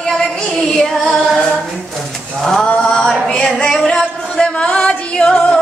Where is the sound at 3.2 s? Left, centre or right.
Centre.